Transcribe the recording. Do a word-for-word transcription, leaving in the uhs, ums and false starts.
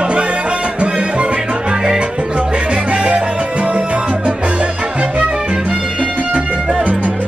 Fuego, fuego, que no pare.